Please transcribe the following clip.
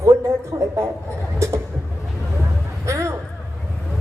คุณเดินถอยไป อ้าว